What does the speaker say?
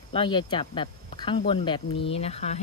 เราอย่าจับแบบข้างบนแบบนี้นะคะ